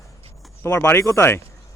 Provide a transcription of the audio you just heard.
তোমার বাড়ি কোথায়?